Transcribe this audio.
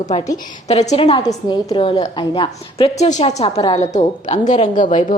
దగ్గుబాటి తన చిన్ననాటి స్నేహితురాలు అయిన ప్రత్యూష చాపరాలతో అంగరంగ వైభవ.